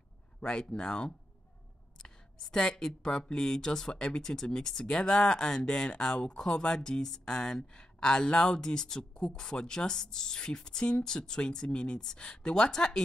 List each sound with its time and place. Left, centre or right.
0.4 s speech: centre